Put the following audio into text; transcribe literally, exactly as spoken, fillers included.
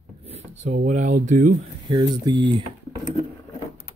So what I'll do, here's the